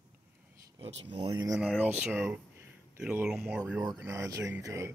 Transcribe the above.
That's annoying. And then I also did a little more reorganizing.